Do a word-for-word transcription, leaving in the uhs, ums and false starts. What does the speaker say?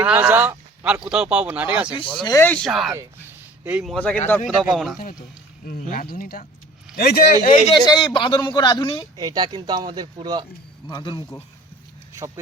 মজা আর কোথাও পাবো না, ঠিক আছে? সেই স্বাদ। এই মজা কিন্তু আর কোথাও পাবো না। রাঁধুনিটা। এই যে এই যে সেই বাঁদর মুখো রাঁধুনি। এটা কিন্তু আমাদের পুরো বাঁদর মুখো। সব।